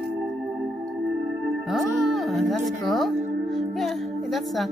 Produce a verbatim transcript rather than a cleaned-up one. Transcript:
Oh, that's cool. Yeah, that's a.